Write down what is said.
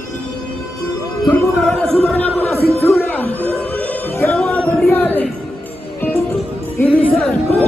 Todo el mundo agarra su mano por la cintura, que vamos a pelear. Y dice.